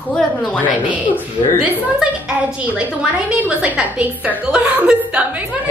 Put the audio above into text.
Cooler than the one I made. Looks very cool. This one's like edgy. Like the one I made was like that big circle around the stomach. This one